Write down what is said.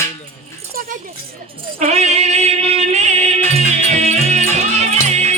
મને.